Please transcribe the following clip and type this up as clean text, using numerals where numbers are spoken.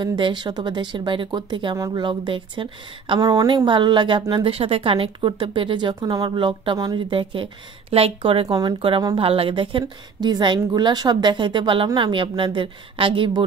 দেশ অথবা দেশের বাইরে কোত্থেকে আমার ব্লগ দেখছেন। আমার অনেক ভালো লাগে আপনাদের সাথে কানেক্ট করতে পেরে, যখন আমার ব্লগটা মানুষ দেখে, লাইক করে, কমেন্ট করে, আমার ভালো লাগে। দেখেন ডিজাইনগুলো সব দেখাইতে পারলাম না, আমি আপনাদের আগেই।